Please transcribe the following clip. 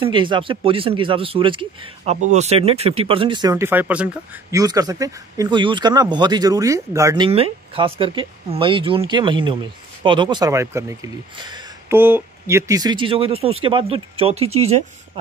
के हिसाब से, पोजीशन के हिसाब से सूरज की, आप वो शेड नेट 50% या 75% का यूज़ कर सकते हैं। इनको यूज़ करना बहुत ही ज़रूरी है गार्डनिंग में, खास करके मई जून के महीनों में पौधों को सर्वाइव करने के लिए। तो ये तीसरी चीज़ हो गई दोस्तों। उसके बाद जो चौथी चीज़ है,